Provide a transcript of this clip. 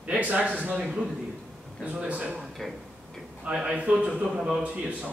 The x-axis is not included here. That's what I said. Okay. I thought you were talking about here somewhere.